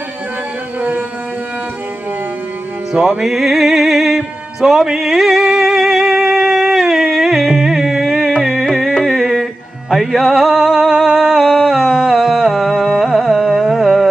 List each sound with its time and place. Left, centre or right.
3.2 s music: centre
8.5 s music: centre